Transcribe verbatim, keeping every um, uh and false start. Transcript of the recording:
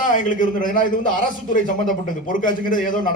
எங்களுக்கு இருந்தது. ஏன்னா இது வந்து அரசு துறை சம்பந்தப்பட்டது. பொருட்காட்சிங்கிறது ஏதோ.